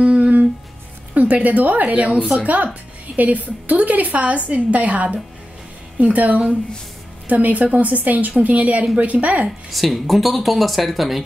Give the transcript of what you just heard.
Um perdedor, ele é um loser. Fuck up. Tudo que ele faz dá errado. Então, também foi consistente com quem ele era em Breaking Bad. Sim, com todo o tom da série também.